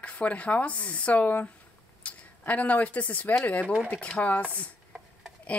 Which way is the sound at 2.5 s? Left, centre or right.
Left.